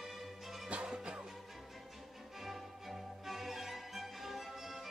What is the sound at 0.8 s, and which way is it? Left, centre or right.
Music, right.